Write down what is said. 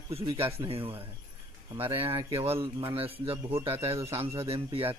कुछ विकास नहीं हुआ है। हमारे यहाँ केवल माने जब वोट आता है तो सांसद MP आते।